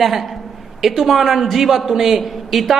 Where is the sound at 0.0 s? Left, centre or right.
Centre.